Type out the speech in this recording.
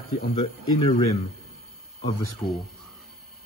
On the inner rim of the spool.